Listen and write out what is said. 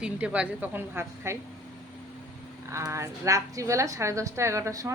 3টে বাজে তখন ভাত খাই। আর রাত্রিবেলা 10:30 11টার সময়।